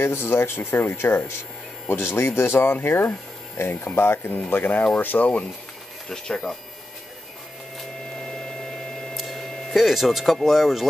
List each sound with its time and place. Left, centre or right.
0.0 s speech: left
1.9 s speech: left
4.5 s speech: left
6.0 s speech: centre
8.2 s a sound: centre
9.1 s speech: centre